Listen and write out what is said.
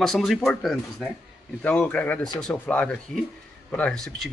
Mas somos importantes, né? Então eu quero agradecer ao seu Flávio aqui pela receptividade.